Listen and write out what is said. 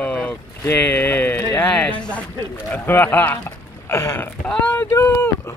Oke, yes. Aduh.